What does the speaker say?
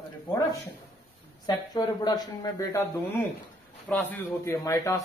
Reproduction. Sexual reproduction में बेटा दोनों प्रोसेस होती है, माइटोसिस।